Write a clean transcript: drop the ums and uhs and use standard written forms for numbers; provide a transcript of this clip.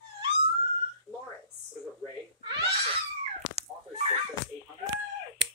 Lawrence. What is it, Ray? Arthur 6 800.